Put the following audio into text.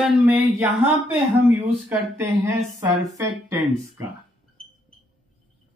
में यहां पे हम यूज करते हैं सर्फेक्टेंट्स का।